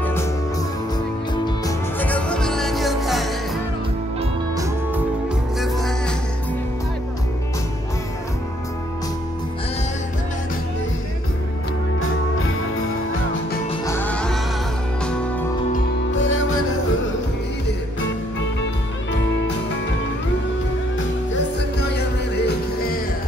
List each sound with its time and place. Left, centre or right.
0.0 s music: centre
2.0 s music: centre
4.2 s music: centre
5.6 s music: centre
13.7 s music: centre
15.7 s music: left